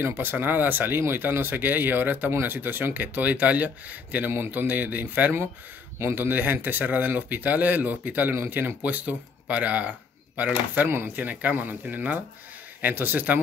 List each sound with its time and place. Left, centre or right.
0.0 s speech: right